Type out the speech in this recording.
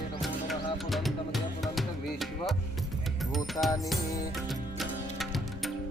नमो नमः. पुनंत पुनंत विश्व भूतानि.